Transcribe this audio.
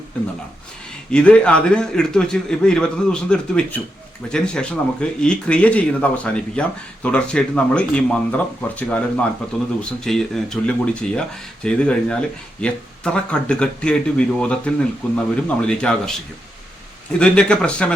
എന്നുള്ളതാണ്. ഇത് അതിന് എടുത്തു വെച്ച് ഇപ്പോൾ 21 ദിവസം എടുത്ത് വെച്ചതിന് ശേഷം നമുക്ക് ഈ ക്രിയ ചെയ്യുന്നത് അവസാനിപ്പിക്കാം. തുടർച്ചയായിട്ട് നമ്മൾ ഈ മന്ത്രം കുറച്ചു കാലം ഒരു 41 ദിവസം ചൊല്ലും കൂടി ചെയ്യുക. ചെയ്തു കഴിഞ്ഞാൽ എത്ര കടുകട്ടിയായിട്ട് വിരോധത്തിൽ നിൽക്കുന്നവരും നമ്മളിലേക്ക് ആകർഷിക്കും. ഇതിന്റെയൊക്കെ പ്രശ്നം.